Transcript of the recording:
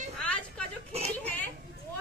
आज का जो खेल है वो।